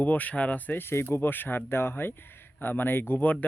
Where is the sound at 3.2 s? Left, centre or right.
Left.